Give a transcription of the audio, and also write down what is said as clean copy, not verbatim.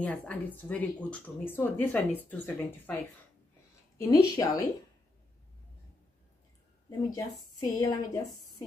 Years, and it's very good to me. So this one is 275. Initially, let me just see.